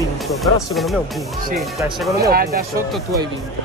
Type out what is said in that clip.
Vinto, però secondo me ho vinto. Sì. Cioè, secondo me ho vinto. Da sotto tu hai vinto.